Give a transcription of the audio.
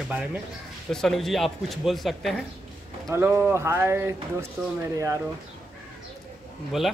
बारे में। तो सनू जी, आप कुछ बोल सकते हैं? हेलो, हाय दोस्तों, मेरे यारों। बोला।